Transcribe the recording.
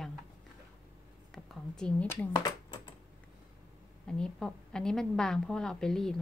กับของจริงนิดนึง อันนี้มันบางเพราะเราไปรีด